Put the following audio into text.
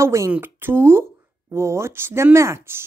Going to watch the match.